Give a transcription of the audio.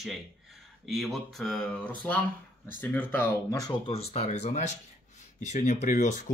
Чай. И вот Руслан с Темиртау нашел тоже старые заначки и сегодня привез в клуб.